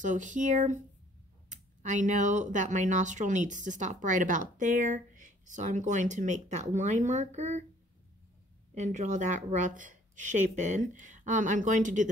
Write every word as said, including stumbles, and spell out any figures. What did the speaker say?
So here, I know that my nostril needs to stop right about there. So I'm going to make that line marker and draw that rough shape in. Um, I'm going to do the